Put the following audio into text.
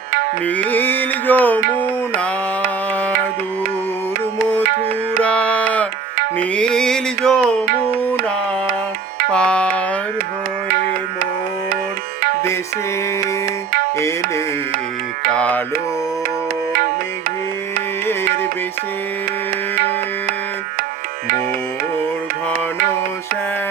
নীল যমুনা, দূর মথুরা নীল যমুনা পার হয়ে মোর দেশে এলে কালো মেঘের বেশে। মোর ঘন।